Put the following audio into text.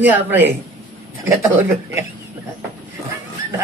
Niya, pre. Taga-taon.